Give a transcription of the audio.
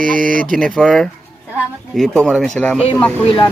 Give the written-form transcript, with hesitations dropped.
Jennifer. Salamat din. Sige po, maraming salamat. Eh, makwila.